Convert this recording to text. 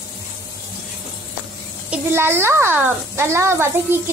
இது நல்லா நல்லா வதக்கிக்கிட்டு.